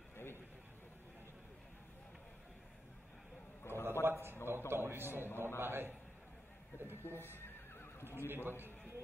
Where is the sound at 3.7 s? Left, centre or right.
Left.